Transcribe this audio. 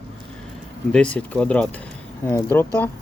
10 квадрат дрота.